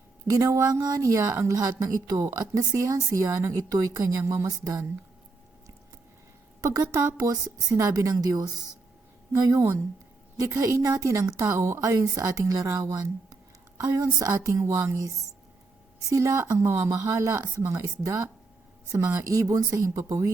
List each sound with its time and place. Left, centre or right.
0.3 s a woman's voice: right
6.6 s speech: right
8.1 s speech: right
9.3 s a woman's voice: right
19.2 s a woman's voice: right